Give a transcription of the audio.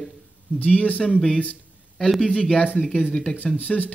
GSM based LPG gas leakage detection system.